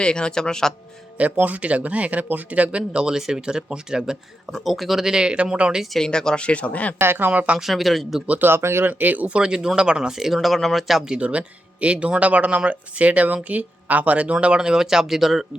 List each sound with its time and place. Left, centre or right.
0.0 s speech: centre
1.2 s speech: right
6.0 s speech: centre
7.0 s speech: right
7.3 s speech: right
7.6 s speech: centre
8.3 s speech: right
8.9 s speech: right; by 11.1 s centre
11.1 s speech: right; by 15.4 s centre